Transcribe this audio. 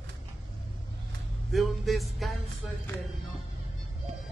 De un descanso eterno.